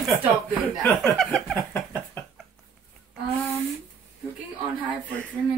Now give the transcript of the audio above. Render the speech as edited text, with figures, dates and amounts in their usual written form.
Stop doing that. Cooking on high for 3 minutes.